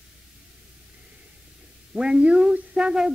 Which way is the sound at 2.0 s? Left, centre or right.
Centre.